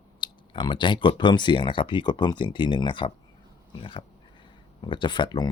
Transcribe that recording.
มันจะให้กดเพิ่มเสียงนะครับ พี่กดเพิ่มเสียงทีหนึ่งนะครับ นะครับ มันก็จะแฟดลง